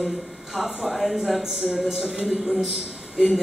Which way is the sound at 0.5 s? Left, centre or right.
Centre.